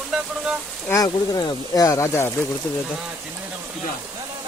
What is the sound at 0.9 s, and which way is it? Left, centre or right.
Speech, left.